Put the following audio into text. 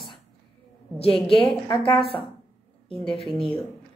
Llegué a casa, indefinido.